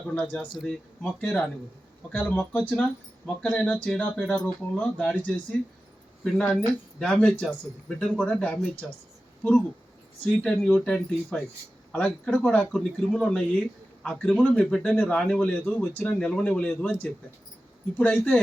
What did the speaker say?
లేకుండా చేస్తుంది, మొక్కే రానివ్వదు. ఒకవేళ మొక్క వచ్చినా మొక్కనైనా చీడాపీడ రూపంలో దాడి చేసి పిండాన్ని డ్యామేజ్ చేస్తుంది, బిడ్డను కూడా డ్యామేజ్ చేస్తుంది. పురుగు C10 U10 T5. అలాగే ఇక్కడ కూడా కొన్ని క్రిములు ఉన్నాయి. ఆ క్రిములు మీ బిడ్డని రానివ్వలేదు, వచ్చినా నిలవనివ్వలేదు అని చెప్పారు. ఇప్పుడైతే.